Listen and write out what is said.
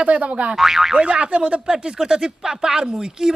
হয়ে যাবো গা। এই যে হাতের মধ্যে প্র্যাকটিস করতেছি পার মুই কি।